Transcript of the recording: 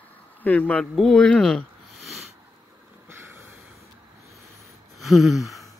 Here's my boy, huh?